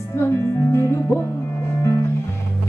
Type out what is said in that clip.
Не любовь.